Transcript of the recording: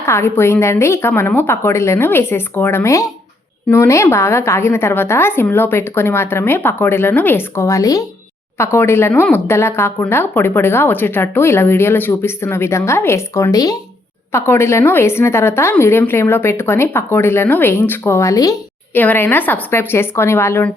కాగిపోయిందండి. ఇక మనము పకోడీలను వేసేసుకోవడమే. నూనె బాగా కాగిన తర్వాత సిమ్లో పెట్టుకొని మాత్రమే పకోడీలను వేసుకోవాలి. పకోడీలను ముద్దలా కాకుండా పొడి పొడిగా వచ్చేటట్టు ఇలా వీడియోలో చూపిస్తున్న విధంగా వేసుకోండి. పకోడీలను వేసిన తర్వాత మీడియం ఫ్లేమ్లో పెట్టుకొని పకోడీలను వేయించుకోవాలి. ఎవరైనా సబ్స్క్రైబ్ చేసుకొని వాళ్ళు.